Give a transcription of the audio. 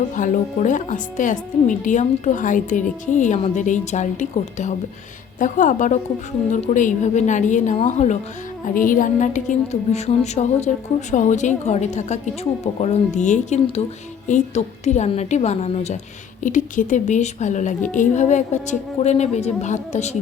ভালো করে আস্তে আস্তে মিডিয়াম টু হাইতে রেখেই আমাদের এই জালটি করতে হবে। দেখো আবারও খুব সুন্দর করে এইভাবে নাড়িয়ে নেওয়া হলো। আর এই রান্নাটি কিন্তু ভীষণ সহজ, আর খুব সহজেই ঘরে থাকা কিছু উপকরণ দিয়েই কিন্তু এই তক্তি রান্নাটি বানানো যায়। এটি খেতে বেশ ভালো লাগে। এইভাবে একবার চেক করে নেবে যে ভাতটা।